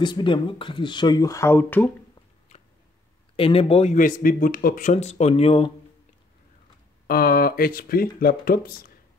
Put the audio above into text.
This video I'm going to show you how to enable USB boot options on your HP laptops.